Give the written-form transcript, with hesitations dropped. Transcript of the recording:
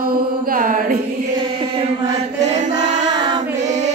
उगाड़िए मत ना।